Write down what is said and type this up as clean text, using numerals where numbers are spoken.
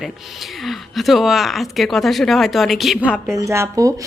তো আজকের কথা শুনে হয়তো অনেকেই ভাববেন যে আপু।